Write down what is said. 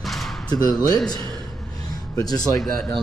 To the lids, but just like that down.